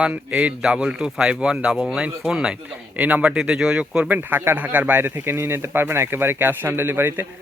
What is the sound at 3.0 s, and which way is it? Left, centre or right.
Speech, right.